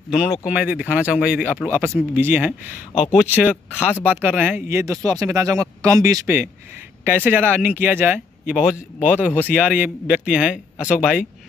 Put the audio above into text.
दोनों लोग को मैं दिखाना चाहूँगा, ये आप लोग आपस में बिजी हैं और कुछ खास बात कर रहे हैं। ये दोस्तों आपसे बताना चाहूँगा कम बीज पे कैसे ज़्यादा अर्निंग किया जाए। ये बहुत बहुत होशियार ये व्यक्ति हैं अशोक भाई।